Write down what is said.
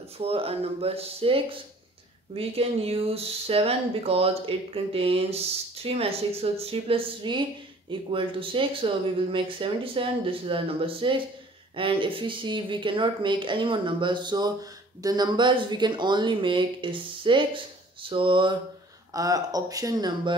For our number 6, we can use 7 because it contains 3 matchsticks. So 3 plus 3 equal to 6. So we will make 77. This is our number 6. And if you see, we cannot make any more numbers. So the numbers we can only make is 6. So our option number